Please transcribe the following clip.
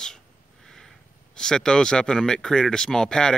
Set those up and created a small paddock.